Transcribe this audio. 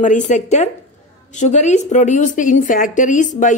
Sector. Sugar is produced in factories by